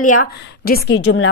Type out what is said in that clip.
लिया, जिसकी जुमला।